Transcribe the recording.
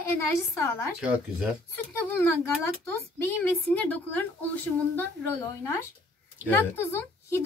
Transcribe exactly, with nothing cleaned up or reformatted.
Enerji sağlar. Çok güzel. Sütte bulunan galaktoz beyin ve sinir dokularının oluşumunda rol oynar. Evet. Laktozun.